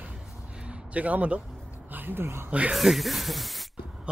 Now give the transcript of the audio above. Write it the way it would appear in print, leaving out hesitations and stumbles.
제가 한 번 더? 아, 힘들어.